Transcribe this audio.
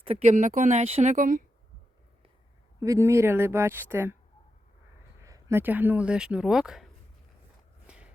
Таким наконечником. Відміряли, бачите, натягнули шнурок.